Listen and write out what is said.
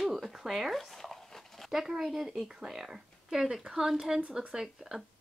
Ooh, eclairs? Decorated eclair. Here are the contents. It looks like a